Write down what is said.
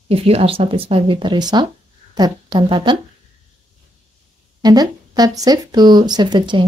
If you are satisfied with the result, tap Done button and then tap Save to save the change.